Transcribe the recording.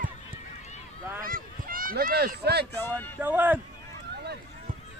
Lucas, 6. Dylan. Dylan.